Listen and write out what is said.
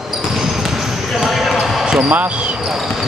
Τσομάς.